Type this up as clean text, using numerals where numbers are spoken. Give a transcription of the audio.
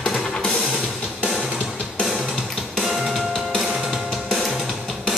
(no speech)